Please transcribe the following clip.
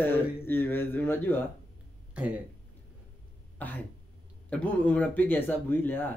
Iwezi, unajua? Ai. Hebu unapiga hesabu ile.